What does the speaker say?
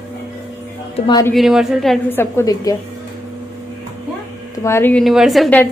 तुम्हारी universal tattoo सबको दिख गया। तुम्हारी यूनिवर्सल टैटू।